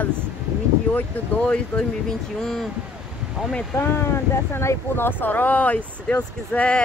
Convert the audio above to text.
28/2/2021. Aumentando, descendo aí pro nosso Orós, se Deus quiser.